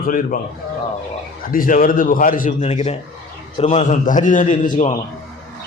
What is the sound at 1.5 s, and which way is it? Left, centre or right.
A man's voice, left.